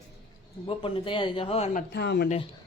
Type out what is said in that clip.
બપોરની તૈયારી તો સવારમાં જ થવા માંડે.